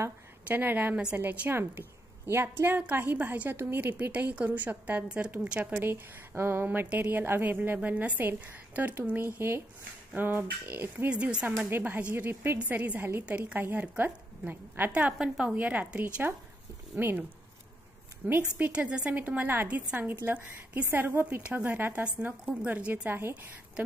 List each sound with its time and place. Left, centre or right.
0.5 s a woman's voice: right
11.1 s a woman's voice: centre
16.9 s speech: right
18.2 s speech: right
18.6 s a woman's voice: centre
22.0 s speech: centre
23.0 s a woman's voice: right